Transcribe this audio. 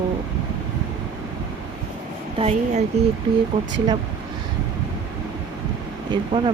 তাই আর কি একটু ইয়ে করছিলাম। এরপর।